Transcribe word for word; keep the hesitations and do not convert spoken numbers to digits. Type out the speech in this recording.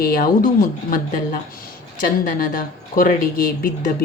ಯಾವುದೂ ಮದ್ದಲ್ಲ. ಚಂದನದ ಕೊರಡಿಗೆ ಬಿದ್ದ.